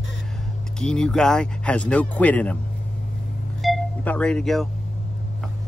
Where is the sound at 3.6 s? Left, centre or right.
Centre.